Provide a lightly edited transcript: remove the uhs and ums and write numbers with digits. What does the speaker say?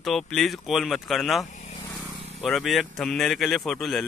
तो please call मत करना। और अभी एक थंबनेल के लिए फ़ोटो ले।